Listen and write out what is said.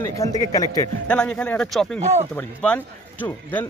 এখান থেকে কানেক্টেড। দেন আমি এখানে একটা চপিং হিট করতে পারি, 1 2, দেন।